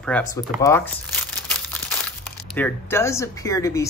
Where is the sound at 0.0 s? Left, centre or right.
Centre.